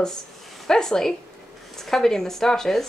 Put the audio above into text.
Firstly, it's covered in moustaches.